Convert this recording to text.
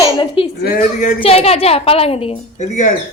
এনে দিয়েছি। এদিকে, এদিকে। যা, যা, পালা এখান থেকে। এদিকে আয়।